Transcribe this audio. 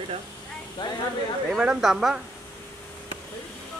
नाही मॅडम, थांबा.